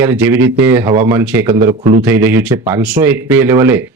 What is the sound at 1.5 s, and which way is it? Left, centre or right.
Speech, centre.